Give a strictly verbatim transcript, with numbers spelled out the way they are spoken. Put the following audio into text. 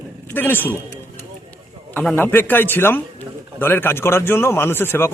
দেখে শুরু। আপনার নাম? অপেক্ষায় ছিলাম দলের কাজ করার জন্য, মানুষের সেবা।